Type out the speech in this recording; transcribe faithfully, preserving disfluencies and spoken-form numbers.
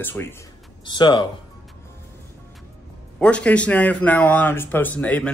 This week. So, worst case scenario from now on, I'm just posting eight minute.